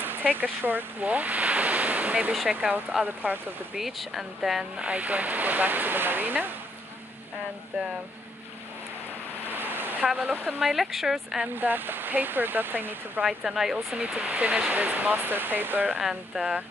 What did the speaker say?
Take a short walk, maybe check out other parts of the beach, and then I'm going to go back to the marina and have a look at my lectures and that paper that I need to write. And I also need to finish this master paper and